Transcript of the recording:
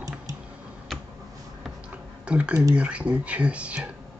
Только верхнюю часть.